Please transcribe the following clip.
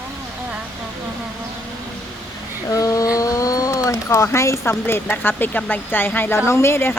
โอ้ยขอให้สำเร็จนะคะ เป็นกำลังใจให้แล้วน้องเมฆเลยค่ะ.